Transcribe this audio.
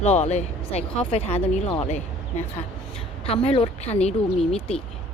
หล่อเลย ใส่ครอบไฟท้ายตรงนี้หล่อเลยนะคะ ทำให้รถคันนี้ดูมีมิติ